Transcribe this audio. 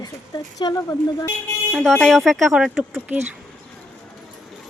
তো চলো বন্ধুগণ, তাই অপেক্ষা করার টুকটুকির।